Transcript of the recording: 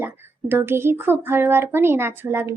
दोघेही खूप हळुवारपणे नाचू लागले.